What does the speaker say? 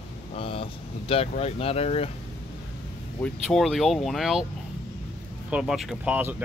The deck right in that area. We tore the old one out, put a bunch of composite